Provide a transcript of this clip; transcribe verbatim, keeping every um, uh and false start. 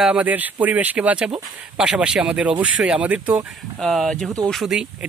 আমাদের পরিবেশকে বাঁচাবো, পাশাপাশি আমাদের অবশ্যই আমাদের তো যেহেতু ঔষধি।